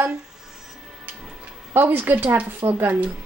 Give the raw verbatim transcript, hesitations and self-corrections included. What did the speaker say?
Always good to have a full gun.